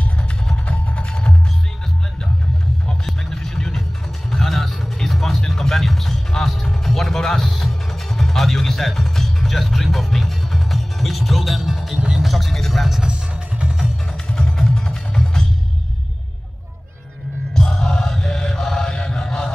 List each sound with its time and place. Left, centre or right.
0.7 s music: left
3.3 s music: centre
12.2 s vehicle: centre
13.1 s music: right
14.3 s music: centre
17.6 s mantra: centre